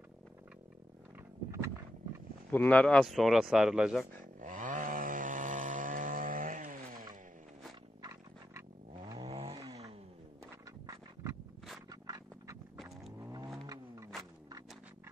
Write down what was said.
Bunlar az sonra sarılacak.